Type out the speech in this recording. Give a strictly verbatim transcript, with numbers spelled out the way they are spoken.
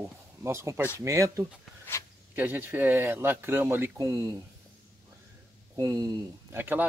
Nosso compartimento que a gente é, lacramos ali com, com aquela.